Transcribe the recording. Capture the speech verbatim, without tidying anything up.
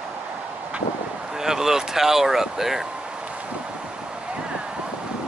They have a little tower up there.